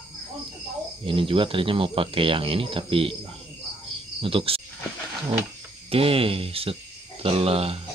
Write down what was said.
Ini juga tadinya mau pakai yang ini, tapi untuk oke, setelah.